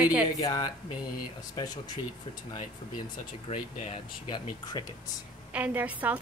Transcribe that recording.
Lydia got me a special treat for tonight for being such a great dad. She got me crickets. And they're salted.